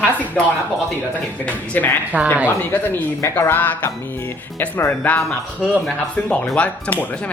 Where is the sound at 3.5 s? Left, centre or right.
Left.